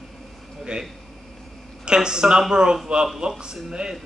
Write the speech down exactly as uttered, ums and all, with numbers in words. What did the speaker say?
Okay. Uh, Can some- number of uh, blocks in there?